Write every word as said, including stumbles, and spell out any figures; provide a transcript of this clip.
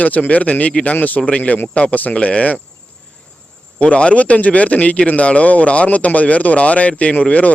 லட்சம் பேர்த்த நீக்கிட்டாங்கன்னு சொல்கிறீங்களே முட்டா பசங்களே. ஒரு அறுபத்தஞ்சு பேர்த்த நீக்கியிருந்தாலோ, ஒரு அறுநூத்தம்பது பேர்த்த, ஒரு ஆறாயிரத்தி ஐநூறு பேர்.